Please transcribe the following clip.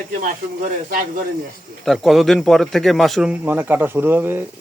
Mushroom করে চাষ করে নিয়ে আসছি। তার কতদিন পর থেকে মাশরুম মানে কাটা শুরু হবে?